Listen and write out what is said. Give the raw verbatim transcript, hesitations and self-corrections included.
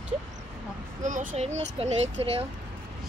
Vamos a irnos con el creo.